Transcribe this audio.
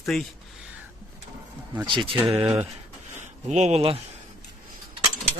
Значить, Ловола.